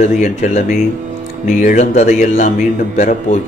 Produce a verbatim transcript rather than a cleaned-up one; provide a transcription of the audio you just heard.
என் செல்லமே. நீ இழந்ததையெல்லாம் மீண்டும் பெறப்போகிறாய்.